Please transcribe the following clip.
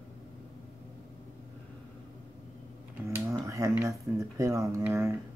I don't have nothing to put on there.